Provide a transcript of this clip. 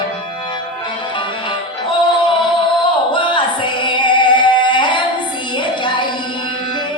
โอ้ ว่าแสนเสียใจ